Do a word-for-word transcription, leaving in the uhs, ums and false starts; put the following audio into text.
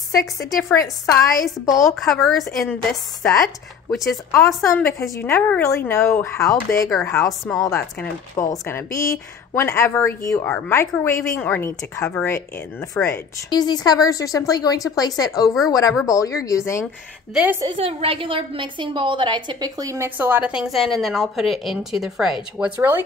Six different size bowl covers in this set, which is awesome because you never really know how big or how small that's gonna bowl's gonna be whenever you are microwaving or need to cover it in the fridge. Use these covers, you're simply going to place it over whatever bowl you're using. This is a regular mixing bowl that I typically mix a lot of things in, and then I'll put it into the fridge. What's really